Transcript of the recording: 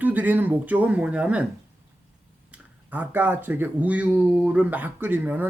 두드리는 목적은 뭐냐면 아까 저게 우유를 막 끓이면은.